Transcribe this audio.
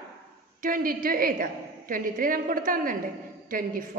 22 എഴുതാം. 23 നമുക്ക് ഇവിടെ തന്നിട്ടുണ്ട്. 24.